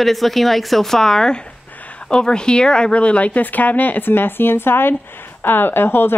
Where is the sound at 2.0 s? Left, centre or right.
Centre.